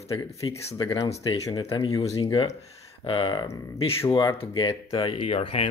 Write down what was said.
Fix the ground station that I'm using. Be sure to get your hands.